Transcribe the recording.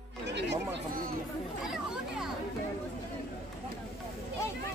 मम्मा हम लोग।